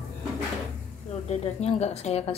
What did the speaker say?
Telur dadarnya nggak saya kasih.